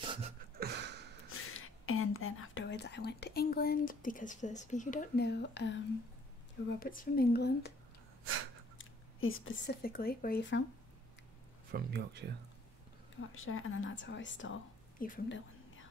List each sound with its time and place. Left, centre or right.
0.0 s a sound: centre
0.6 s a sound: right
1.3 s speech: left
6.8 s speech: left
8.7 s speech: left
11.7 s speech: right
13.3 s a woman's voice: left
15.0 s whispering: left